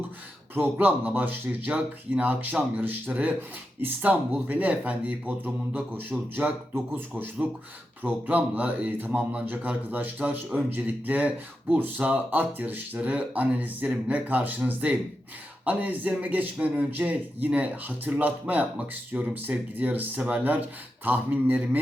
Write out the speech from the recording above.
Programla başlayacak. Yine akşam yarışları İstanbul Veli Efendi Hipodromu'nda koşulacak 9 koşuluk programla tamamlanacak arkadaşlar. Öncelikle Bursa at yarışları analizlerimle karşınızdayım. Analizlerime geçmeden önce yine hatırlatma yapmak istiyorum sevgili yarışseverler. Tahminlerimi